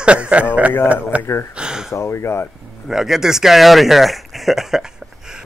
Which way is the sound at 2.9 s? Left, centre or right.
Centre.